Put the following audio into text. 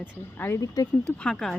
আছে, আর এদিকটা কিন্তু ফাঁকা।